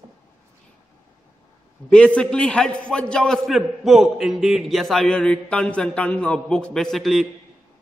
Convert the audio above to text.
Basically, head first JavaScript book. Indeed, yes, I will read tons and tons of books basically.